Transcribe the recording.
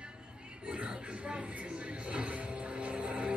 What happened?